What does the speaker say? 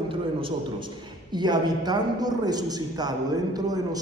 Dentro de nosotros y habitando resucitado dentro de nosotros.